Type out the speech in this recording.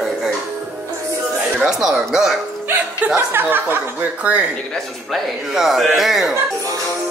Hey, hey. Hey, that's not a nut. That's a motherfucking whipped cream. Nigga, that's a splash. God damn.